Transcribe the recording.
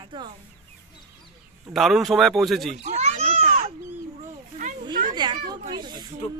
দারুণ সময় পৌঁছেছি। দেখো কি।